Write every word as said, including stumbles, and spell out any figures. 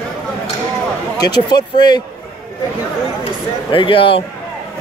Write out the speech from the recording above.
Get your foot free. There you go.